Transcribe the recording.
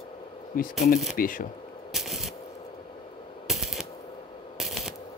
Com escama de peixe, ó.